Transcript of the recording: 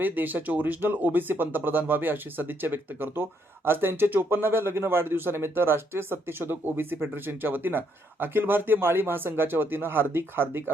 देशाचे original OBC पंतप्रधान व्हावे अशी सदिच्छा व्यक्त करतो. आज त्यांच्या 54व्या लग्न वाढदिवसानिमित्त राष्ट्रीय सत्यशोधक ओबीसी फेडरेशनच्या वतीनं, अखिल भारतीय माळी महासंघाच्या वतीनं हार्दिक हार्दिक.